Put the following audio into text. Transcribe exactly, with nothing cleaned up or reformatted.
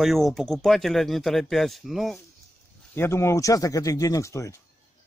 Своего покупателя, не торопясь. Ну, я думаю, участок этих денег стоит.